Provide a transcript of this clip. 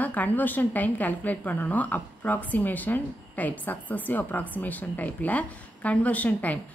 Conversion time calculate பண்ணணும். Approximation type, successive approximation டைப்பில் conversion time.